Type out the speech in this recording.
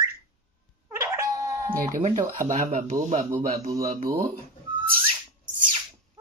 बेटे बेटो, आबा बाबू बाबू बाबू बाबू।